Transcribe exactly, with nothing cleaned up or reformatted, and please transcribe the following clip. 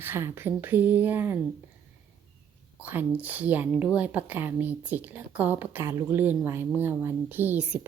ค่ะเพื่อนๆ ขวัญเขียนด้วยปากกาเมจิก แล้วก็ปากกาลูกลื่นไว้เมื่อวันที่